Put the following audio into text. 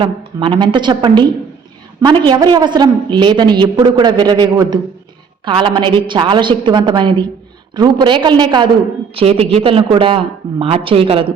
మనమెంత చెప్పండి? మనకి ఎవరి అవసరం లేదని ఎప్పుడూ కూడా విర్రవీగవద్దు. కాలం అనేది చాలా శక్తివంతమైనది. రూపురేఖలనే కాదు, చేతి గీతలను కూడా మార్చేయగలదు.